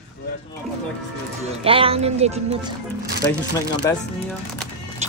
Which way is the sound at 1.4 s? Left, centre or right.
Centre.